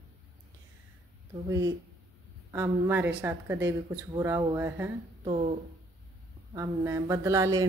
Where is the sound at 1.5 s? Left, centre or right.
Centre.